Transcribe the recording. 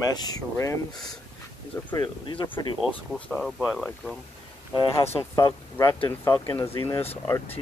Mesh rims. These are pretty old school style, but I like them. It has some wrapped in Falken Azenis RT